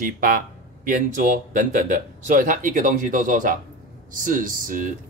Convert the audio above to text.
8边桌等等的，所以它一个东西都多少？40。